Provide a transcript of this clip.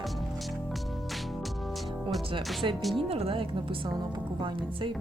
Отже, оцей beginner, да, як написано на упакуванні, цей.